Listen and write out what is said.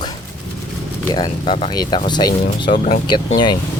Yan, papakita ko sa inyo. Sobrang cute niya eh.